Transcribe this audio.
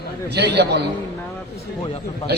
যেই যা বলেন।